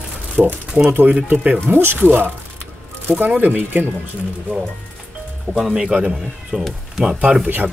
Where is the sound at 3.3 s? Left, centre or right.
Right.